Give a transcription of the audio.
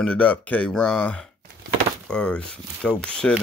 It up, K-Ron. Some dope shit.